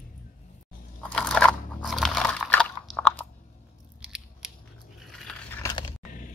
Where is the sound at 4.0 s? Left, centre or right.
Centre.